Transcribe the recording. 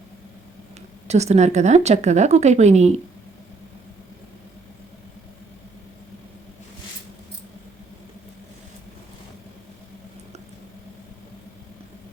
చూస్తున్నారు కదా, చక్కగా కుక్ అయిపోయినాయి.